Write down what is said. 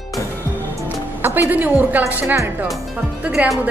അപ്പൊ ഇത് നൂർ കളക്ഷൻ ആണ് കേട്ടോ. 10 ഗ്രാം മുതൽ.